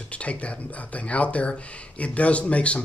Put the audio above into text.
To take that thing out there. It does make some